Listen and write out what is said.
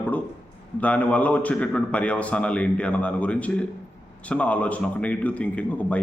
ఇప్పుడు దానివల్ల వచ్చేటటువంటి పర్యవసానాలు ఏంటి అన్న దాని గురించి చిన్న ఆలోచన, ఒక నెగిటివ్ థింకింగ్, ఒక భయం.